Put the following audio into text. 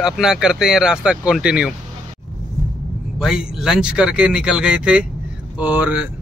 अपना करते हैं रास्ता कंटिन्यू। भाई लंच करके निकल गए थे और।